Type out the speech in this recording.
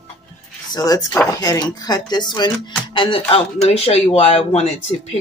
So let's go ahead and cut this one. And let me show you why I wanted to pick.